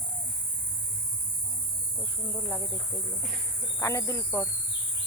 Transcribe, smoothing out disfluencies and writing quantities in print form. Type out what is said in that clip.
খুব সুন্দর লাগে দেখতে এগুলো। কানের দুল পর।